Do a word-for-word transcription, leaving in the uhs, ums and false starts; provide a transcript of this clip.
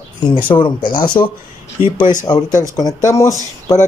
Y me sobra un pedazo. Y pues ahorita les conectamos para